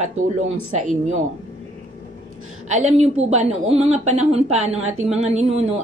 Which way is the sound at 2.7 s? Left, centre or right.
Right.